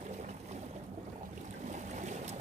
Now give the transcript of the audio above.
(no speech)